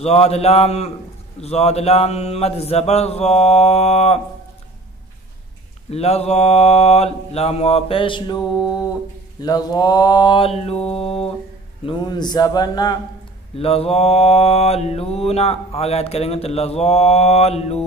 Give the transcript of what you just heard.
ज़ाद लाम मद ज़बर ज़ा, लज़ाल, लाम वाव पेश लू, लज़ालू, नून ज़बर ना, लज़ालूना। आगे याद करेंगे तो लज़ालूना।